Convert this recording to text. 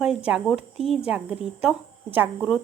হয় জাগর্তি, জাগৃত, জাগ্রত।